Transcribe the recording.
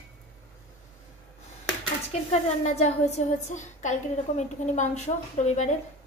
আজকেরকার রান্না যা হয়েছে হয়েছে, কালকের এরকম একটুখানি মাংস রবিবারের।